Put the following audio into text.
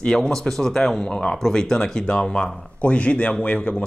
E algumas pessoas até, aproveitando aqui, dar uma corrigida em algum erro que algumas